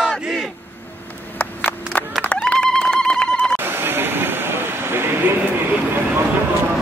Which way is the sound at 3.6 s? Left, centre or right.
Right.